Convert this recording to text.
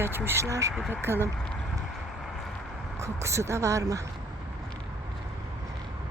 Açmışlar. Bir bakalım. Kokusu da var mı?